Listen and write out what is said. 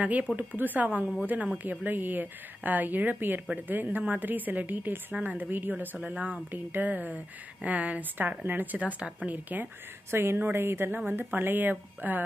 நகையை போட்டு புதுசாக வாங்கும்போது நமக்கு எவ்வளோ இழப்பு ஏற்படுது, இந்த மாதிரி சில டீட்டெயில்ஸ்லாம் நான் இந்த வீடியோவில் சொல்லலாம் அப்படின்ட்டு நினச்சி தான் ஸ்டார்ட் பண்ணியிருக்கேன். ஸோ என்னோட இதெல்லாம் வந்து பழைய